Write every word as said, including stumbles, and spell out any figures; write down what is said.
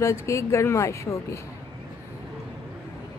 सूरज की गर्माइश होगी।